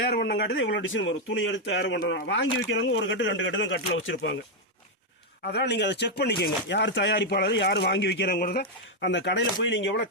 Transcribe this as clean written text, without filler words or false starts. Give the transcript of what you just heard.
தயார் பண்ணங்காட்டி தான் இவ்வளோ டிசைன் வரும். துணி எடுத்து தயார் பண்ணுறோம். வாங்கி விற்கிறவங்க ஒரு கட்டு ரெண்டு கட்டு தான் கட்டில் வச்சுருப்பாங்க. அதெல்லாம் நீங்கள் அதை செக் பண்ணிக்கோங்க. யார் தயாரிப்பாளர், யார் வாங்கி விற்கிறவங்கிறத அந்த கடையில் போய் நீங்கள் எவ்வளோ.